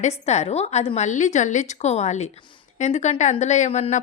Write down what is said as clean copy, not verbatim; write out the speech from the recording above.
ఆడిస్తారు. అది మళ్ళీ జల్లించుకోవాలి. ఎందుకంటే అందులో ఏమన్నా